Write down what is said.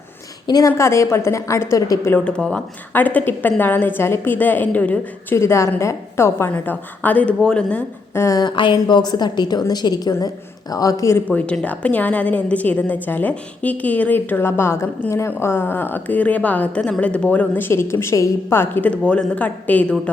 ഇനി നമുക്ക് അതേപോലെ തന്നെ അടുത്തൊരു ടിപ്പിലോട്ട് പോവാം. അടുത്ത ടിപ്പ് എന്താണെന്ന് വെച്ചാൽ, ഇപ്പോൾ ഇത് എന്റെ ഒരു ചുരിദാറിന്റെ ടോപ്പാണ് കേട്ടോ. അത് ഇതുപോലൊന്ന് അയൺ ബോക്സ് തട്ടിയിട്ട് ഒന്ന് ശരിക്കും ഒന്ന് കീറിപ്പോയിട്ടുണ്ട്. അപ്പം ഞാൻ അതിനെന്ത് ചെയ്തെന്ന് വെച്ചാൽ, ഈ കീറിയിട്ടുള്ള ഭാഗം ഇങ്ങനെ കീറിയ ഭാഗത്ത് നമ്മൾ ഇതുപോലെ ഒന്ന് ശരിക്കും ഷേപ്പാക്കിയിട്ട് ഇതുപോലെ ഒന്ന് കട്ട് ചെയ്തു കേട്ടോ.